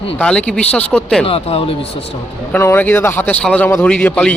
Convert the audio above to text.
তাহলে কি বিশ্বাস করতেন? না, তাহলে বিশ্বাসটা হতো না। কারণ অনেকেই দাদা হাতে সাদা জামা ধরিয়ে দিয়ে পালিয়ে।